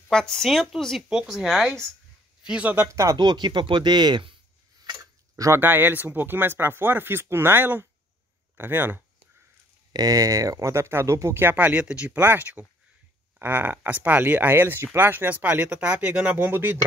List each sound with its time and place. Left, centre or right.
0.1 s speech: centre
2.4 s speech: centre
2.9 s speech: right
3.2 s speech: right
4.8 s tick-tock: right
5.7 s speech: right
9.9 s speech: right; by 12.2 s centre
12.2 s speech: right